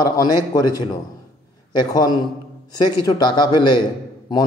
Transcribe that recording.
অনেক করেছিল। এখন সে কিছু টাকা পেলে মন।